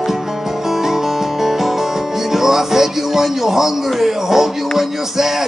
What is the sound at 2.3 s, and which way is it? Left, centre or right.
Speech, centre.